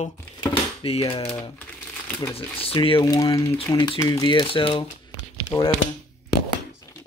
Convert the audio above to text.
The, what is it, Studio One 22 VSL or whatever.